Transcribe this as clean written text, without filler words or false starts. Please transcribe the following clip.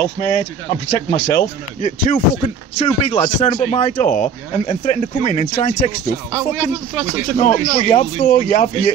Mate. I'm protecting myself. Two big lads standing up at my door and threatening to come in and try and take stuff. Oh, we haven't threatened to come in. No, but you have though. You have.